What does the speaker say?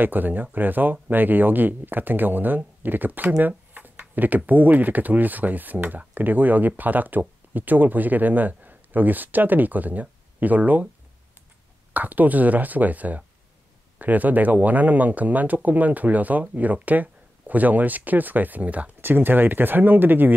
있거든요. 그래서 만약에 여기 같은 경우는 이렇게 풀면 이렇게 목을 이렇게 돌릴 수가 있습니다. 그리고 여기 바닥 쪽 이쪽을 보시게 되면 여기 숫자들이 있거든요. 이걸로 각도 조절을 할 수가 있어요. 그래서 내가 원하는 만큼만 조금만 돌려서 이렇게 고정을 시킬 수가 있습니다. 지금 제가 이렇게 설명드리기